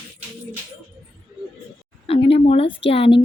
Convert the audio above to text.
അങ്ങനെ മോളെ സ്കാനിങ്.